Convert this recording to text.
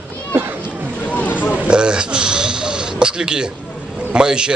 Оскільки маю честь.